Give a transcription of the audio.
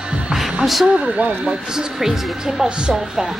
I'm so overwhelmed. Like, this is crazy. It came by so fast.